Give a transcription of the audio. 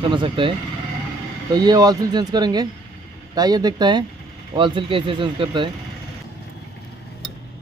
करना सकता है। तो ये oil seal change करेंगे, तो आइए देखते हैं ऑयल सील कैसे चेंज करता है।